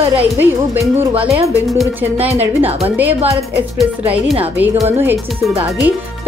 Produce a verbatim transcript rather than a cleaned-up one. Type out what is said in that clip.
ರೈಲ್ವೆಯು ಬೆಂಗಳೂರು ವಲಯ ಬೆಂಗಳೂರು ಚೆನ್ನೈ ನಡುವಿನ ವಂದೇ ಭಾರತ್ ಎಕ್ಸ್ಪ್ರೆಸ್ ರೈಲಿನ ವೇಗವನ್ನು ಹೆಚ್ಚಿಸುವುದಾಗಿ.